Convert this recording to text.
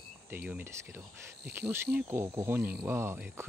で有名ですけど、で清重公ご本人は、